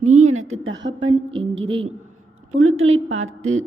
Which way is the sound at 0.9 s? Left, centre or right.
Right.